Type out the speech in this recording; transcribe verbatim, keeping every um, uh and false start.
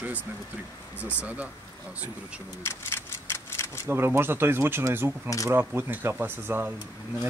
Šest nego tri. Za sada, a sutra ćemo vidjeti. Dobro, možda to izvučeno iz ukupnog broja putnika pa se za